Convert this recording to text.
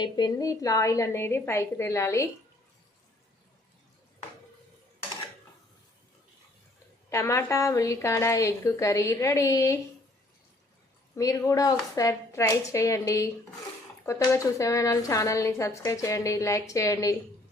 అయిపోయింది. ఇట్లా ఆయిల్ అనేది పైకి తేలాలి. టమాటా ఉల్లికాడ egg curry ready. మీరు కూడా ఒకసారి ట్రై చేయండి. కొత్తగా చూసే వాళ్ళు ఛానల్ని సబ్స్క్రైబ్ చేయండి, లైక్ చేయండి.